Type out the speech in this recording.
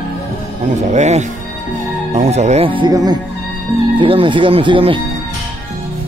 Vamos a ver. Vamos a ver, síganme. Síganme, síganme, síganme.